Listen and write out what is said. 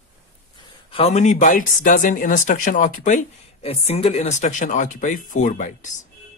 How many bytes does an instruction occupy? A single instruction occupy 4 bytes.